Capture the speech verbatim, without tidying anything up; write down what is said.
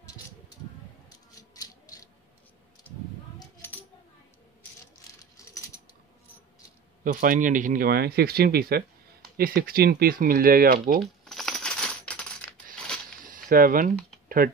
तो fine condition के हैं, सिक्सटीन पीस है। ये सिक्सटीन पीस मिल जाएगा आपको सेवन थर्टी।